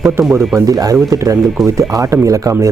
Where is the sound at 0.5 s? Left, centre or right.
Right.